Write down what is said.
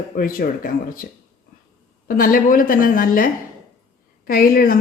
ഒഴിച്ചു കൊടുക്കാം കുറച്ച്. അപ്പം നല്ലപോലെ തന്നെ നല്ല കയ്യിൽ.